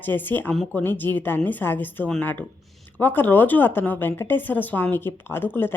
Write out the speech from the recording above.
చేసి అమ్ముకొని జీవితాన్ని సాగిస్తూ ఉన్నాడు. ఒకరోజు అతను వెంకటేశ్వర స్వామికి పాదుకలు.